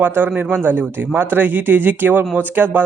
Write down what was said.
वातावरण निर्माण झाले होते. मात्र ही तेजी केवळ मोजक्याच.